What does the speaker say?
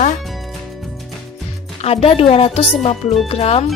Ada 250 gram.